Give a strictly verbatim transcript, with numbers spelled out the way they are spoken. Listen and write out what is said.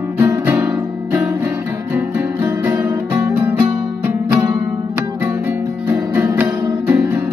(no speech)